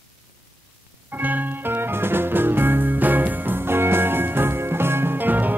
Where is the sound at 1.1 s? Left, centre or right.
Right.